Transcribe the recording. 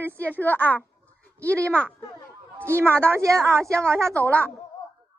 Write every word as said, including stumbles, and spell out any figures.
卸车啊，伊犁马，一马当先啊，先往下走了。